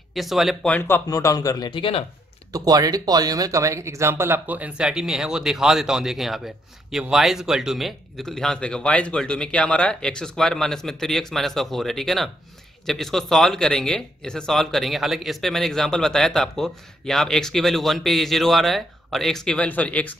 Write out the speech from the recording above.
इस वाले पॉइंट को आप नोट डाउन कर लें, ठीक है ना। तो क्वाड्रेटिक पॉलिनोमियल का मैं एग्जांपल आपको एनसीईआरटी में है वो दिखा देता हूँ। देखें यहाँ पे ये y is equal to में, ध्यान से देखें, y is equal to में क्या हमारा x square minus में 3x minus का 4 है, ठीक है ना। जब इसको सॉल्व करेंगे, इसे सॉल्व करेंगे, हालांकि इस पर मैंने एग्जांपल बताया था आपको, यहाँ x की वैल्यू 1 पे ये 0 आ रहा है और x की वैल्यू सॉरी x।